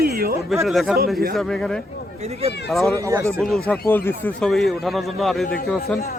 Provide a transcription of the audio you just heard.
উট বেশি দেখার জন্য এসেছি আমি এখানে। আর আমাদের বুলবুল স্যার পোজ দিচ্ছে ছবি ওঠানোর জন্য। আর এই দেখতে পাচ্ছেন।